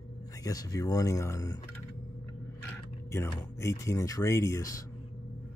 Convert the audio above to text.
I guess if you're running on, you know, 18-inch radius,